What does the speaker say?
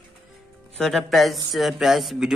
So এটা price video.